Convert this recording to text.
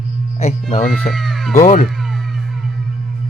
Ay, naon siya. Goal.